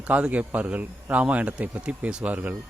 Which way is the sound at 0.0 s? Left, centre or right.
Right.